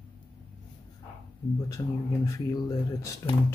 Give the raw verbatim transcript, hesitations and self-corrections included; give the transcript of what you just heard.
Button, you can feel that it's doing.